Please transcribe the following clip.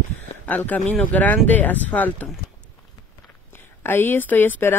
Al camino grande, asfalto. Ahí estoy esperando.